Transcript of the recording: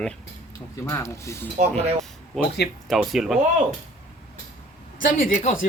65 60 ออกอะไร โอ้ย 60 90หรือมั้ง โอ้ ซ้ำนี่เด็ก90